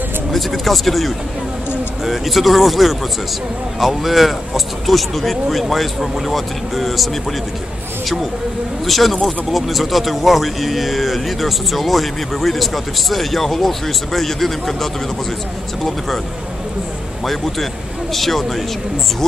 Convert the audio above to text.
Вони ці підказки дають. І це дуже важливий процес. Але остаточну відповідь мають сформулювати самі політики. Чому? Звичайно, можна було б не звертати увагу, і лідер соціології міг би вийти і сказати: все, я оголошую себе єдиним кандидатом від опозиції. Це було б неправильно. Має бути ще одна річ.